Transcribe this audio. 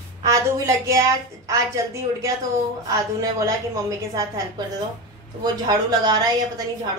आदू भी लग गया, आज जल्दी उठ गया तो आदू ने बोला कि मम्मी के साथ हेल्प कर दे दो, तो वो झाड़ू लगा रहा है या पता नहीं झाड़ू।